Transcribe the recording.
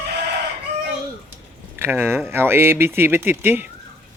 ค่ะเอา A B C ไปติดจิ